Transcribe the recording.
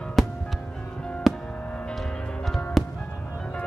(no speech)